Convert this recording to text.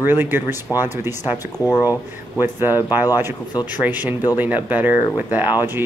Really good response with these types of coral, with the biological filtration building up better with the algae.